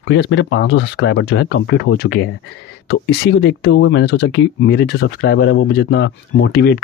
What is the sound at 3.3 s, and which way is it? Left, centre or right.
Speech, left.